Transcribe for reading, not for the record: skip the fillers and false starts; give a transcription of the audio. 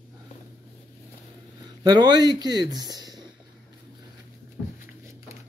Let all you kids.